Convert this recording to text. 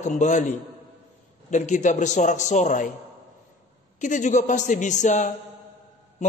Kembali dan kita bersorak-sorai, kita juga pasti bisa.